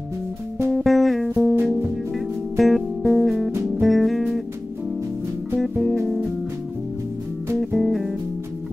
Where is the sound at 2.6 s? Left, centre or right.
Centre.